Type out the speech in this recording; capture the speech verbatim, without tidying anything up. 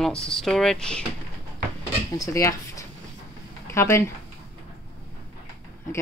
Lots of storage into the aft cabin.